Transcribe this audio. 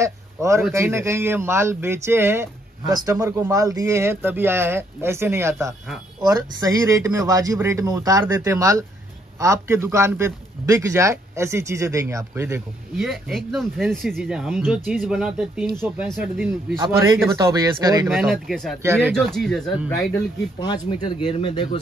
और कहीं ना कहीं ये माल बेचे हैं, कस्टमर को माल दिए हैं तभी आया है, ऐसे नहीं आता। हाँ। और सही रेट में, वाजिब रेट में उतार देते माल, आपके दुकान पे बिक जाए ऐसी चीजें देंगे आपको। ये देखो, ये एकदम फैंसी चीज है। हम जो चीज बनाते 365 दिन आप रेट बताओ भैया, इसका रेट बताओ मेहनत के साथ। ये जो चीज है सर, ब्राइडल की 5 मीटर घेर में देखो।